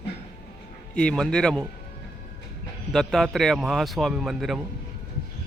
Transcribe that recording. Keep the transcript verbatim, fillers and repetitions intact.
ఈ మందిరము దత్తాత్రేయ మహాస్వామి మందిరము.